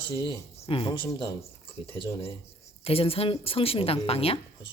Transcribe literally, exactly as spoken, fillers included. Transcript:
시 성심당 그 대전에 대전 성, 성심당 빵이야?